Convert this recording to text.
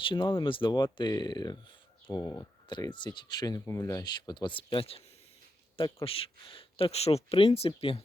Починали ми здавати по 30, якщо я не помиляюсь, чи по 25. Також, так що, в принципі,